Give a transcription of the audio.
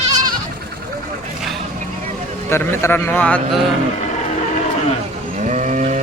तर मित्रांनो, आज.